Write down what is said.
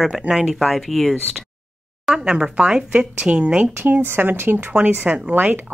But 95 used. Lot number 515, 1917 20 cent light